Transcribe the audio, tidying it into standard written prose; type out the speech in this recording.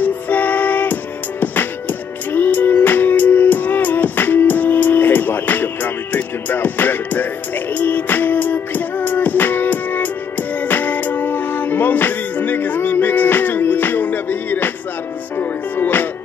Inside, you're dreaming next to me. Everybody got me thinking about better days. Afraid to close my eyes, 'cause I don't want Most of these niggas be bitches too, but you don't never hear that side of the story. So,